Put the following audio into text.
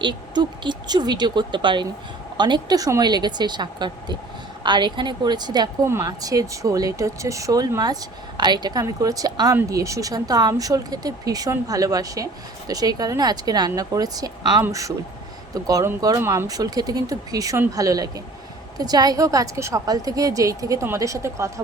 একটু কিচ্ছু ভিডিও করতে পারিনি, অনেকটা সময় লেগেছে এই শাক কাটতে। আর এখানে করেছি দেখো মাছের ঝোল, এটা হচ্ছে শোল মাছ, আর এটাকে আমি করেছি আম দিয়ে। সুশান্ত আম শোল খেতে ভীষণ ভালোবাসে, তো সেই কারণে আজকে রান্না করেছি আম শোল। তো গরম গরম আম শোল খেতে কিন্তু ভীষণ ভালো লাগে। তো যাই হোক, আজকে সকাল থেকে যেই থেকে তোমাদের সাথে কথা